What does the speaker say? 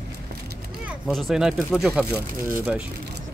Może sobie najpierw lodziocha wziąć, weź.